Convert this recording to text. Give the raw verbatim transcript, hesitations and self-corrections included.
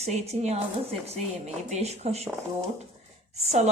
Zeytinyağlı sebze yemeği, beş kaşık yoğurt, salat.